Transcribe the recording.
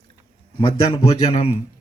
మధ్యాహ్న భోజనం.